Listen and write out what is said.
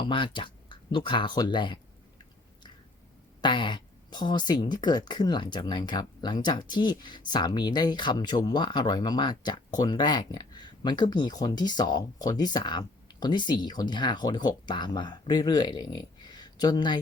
มากๆจากลูกค้าคนแรก แต่พอสิ่งที่เกิดขึ้นหลังจากนั้นครับ หลังจากที่สามีได้คำชมว่าอร่อยมากๆจากคนแรกเนี่ย มันก็มีคนที่ 2 คนที่ 3 คนที่ 4 คนที่ 5 คนที่ 6 ตามมาเรื่อยๆอะไรอย่างงี้ จนใน